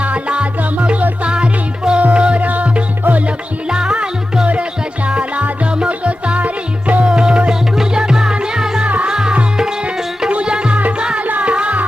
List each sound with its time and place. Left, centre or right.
0.0 s music: right
2.5 s music: right
3.7 s music: right
5.0 s music: right
7.0 s music: right
11.3 s music: right